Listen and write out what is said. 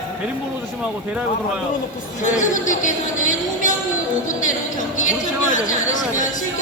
베림보로 조심하고 데라이브 들어와요. 선수분들께서는 호명 후 5분 내로 경기에 참여하지 않으시면.